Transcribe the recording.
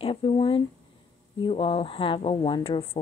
Everyone. You all have a wonderful